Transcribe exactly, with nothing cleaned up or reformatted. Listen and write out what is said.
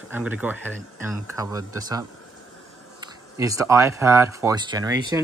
I'm gonna go ahead and uncover this up. It's the iPad fourth generation.